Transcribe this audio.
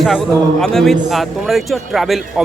স্বাগত, আমি অমিত আর তোমরা দেখছো ট্রাভেল।